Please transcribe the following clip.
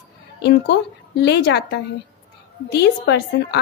इनको ले जाता है। These person.